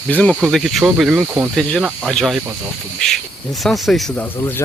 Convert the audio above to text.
Bizim okuldaki çoğu bölümün kontenjanı acayip azaltılmış. İnsan sayısı da azalacağı.